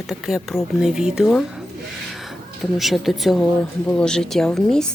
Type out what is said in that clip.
Таке пробне відео, тому що до цього було життя в місті.